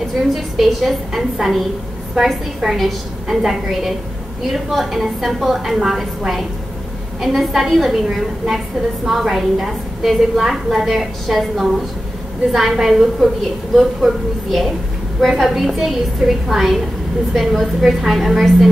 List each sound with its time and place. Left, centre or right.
0.3 s a woman's voice: centre